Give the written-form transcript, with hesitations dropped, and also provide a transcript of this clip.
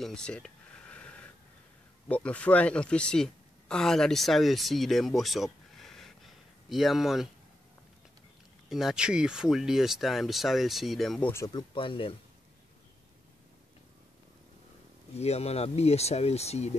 Thing said. But me frightened if you see all of the sorrel seed them bust up. Yeah man. In a 3 full days time the sorrel seed them bust up. Look upon them. Yeah man, a be a sorrel seed.